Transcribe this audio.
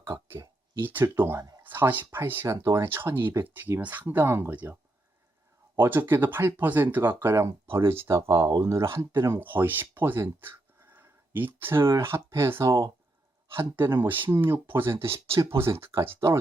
가깝게 이틀 동안에 48시간 동안에 1200틱이면 상당한 거죠. 어저께도 8% 가까이 버려지다가 오늘은 한때는 뭐 거의 10%, 이틀 합해서 한때는 뭐 16%, 17%까지 떨어졌어요.